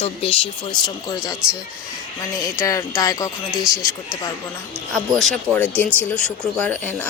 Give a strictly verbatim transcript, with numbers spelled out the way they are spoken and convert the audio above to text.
বেশি পরিশ্রম করে যাচ্ছে, মানে এটার দায় কখনো দিয়ে শেষ করতে পারবো না। আব্বু আসার পরের দিন ছিল শুক্রবার, অ্যান্ড।